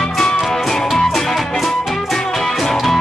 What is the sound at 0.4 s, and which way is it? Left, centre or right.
Music, centre.